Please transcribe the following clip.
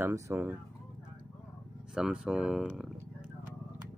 Samsung. Samsung.